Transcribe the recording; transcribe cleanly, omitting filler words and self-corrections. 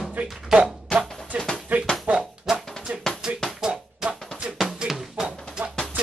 3, 4, 1, 2, 3, 4, 1, 2, 3, 4, 1, 2, 3, 4, 1, 2.